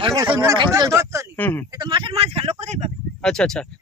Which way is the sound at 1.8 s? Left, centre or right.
Right.